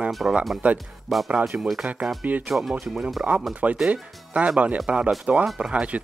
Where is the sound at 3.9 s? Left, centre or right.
Right.